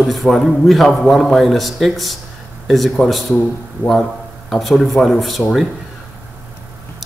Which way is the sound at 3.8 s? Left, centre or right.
Right.